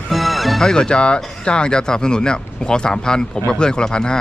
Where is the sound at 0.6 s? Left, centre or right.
Centre.